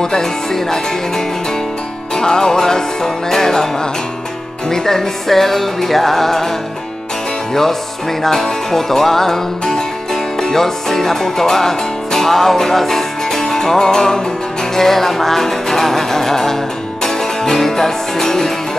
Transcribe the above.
Kuten sinäkin, hauras on elämä, miten selviää, jos minä putoan, jos sinä putoat, hauras on elämä. Mitä siitä?